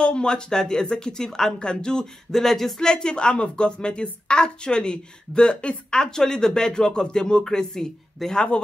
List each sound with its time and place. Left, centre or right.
0.0 s speech: left